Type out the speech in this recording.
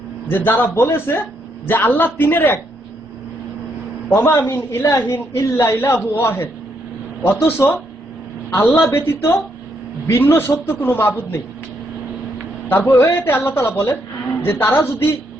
যে যারা বলেছে যে আল্লাহ তিনের এক, ওমা মিন ইলাহিন ইল্লা ইলাহু ওয়াহিদ, অথচ আল্লাহ ব্যতীত ভিন্ন সত্য কোনো মাবুদ নেই। তারপর ওইতে আল্লাহ তাআলা বলেন যে তারা যদি